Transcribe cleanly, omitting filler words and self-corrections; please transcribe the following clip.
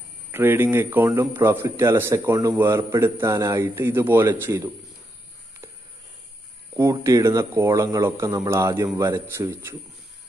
Trading അക്കൗണ്ടും profit and loss അക്കൗണ്ടും വേർപെടുത്താനായിട്ട് ഇതുപോലെ ചെയ്തു. കൂട്ടിയിടുന്ന കോളങ്ങളൊക്കെ നമ്മൾ ആദ്യം വരച്ചു വെച്ചു.